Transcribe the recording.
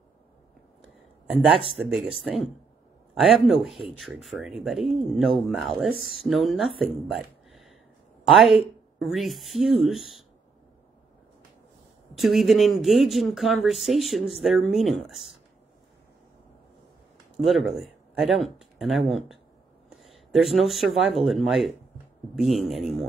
And that's the biggest thing. I have no hatred for anybody, no malice, no nothing, but I refuse to even engage in conversations that are meaningless. Literally, I don't, and I won't. There's no survival in my being anymore.